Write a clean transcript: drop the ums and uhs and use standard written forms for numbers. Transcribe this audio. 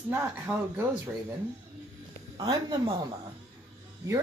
Not how it goes, Raven. I'm the mama. You're